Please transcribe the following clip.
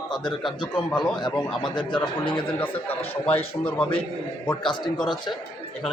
তাদের কার্যক্রম ভালো এবং আমাদের যারা পোলিং এজেন্ট আছে তারা সবাই সুন্দরভাবে ভোট কাস্টিং করাচ্ছে। এখানে।